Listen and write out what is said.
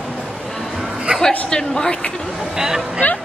Question mark.